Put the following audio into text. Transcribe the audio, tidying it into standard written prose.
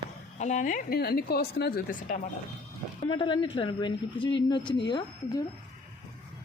అలానే నేను అన్ని కోసుకున్నా చూపిస్తాను టమాటాలు. టమాటాలు అన్నీ ఇట్లా పోయినాయి. ఇప్పుడు చూడు ఎన్ని వచ్చినాయో చూడు.